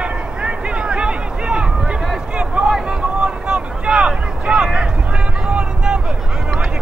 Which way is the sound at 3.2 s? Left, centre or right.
Right.